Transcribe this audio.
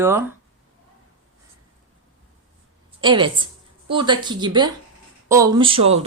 Evet, buradaki gibi olmuş oldu.